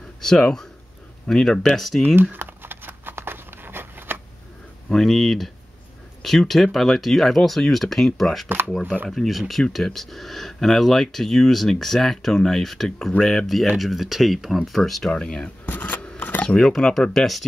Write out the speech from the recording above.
So we need our Bestine. We need Q-tip. I like to use, I've also used a paintbrush before, but I've been using Q-tips. And I like to use an X-Acto knife to grab the edge of the tape when I'm first starting out. So we open up our Bestine.